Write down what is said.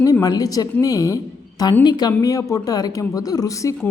மல்லி சட்னி தண்ணி கம்மியாக போட்டு அரைக்கும்போது ருசி.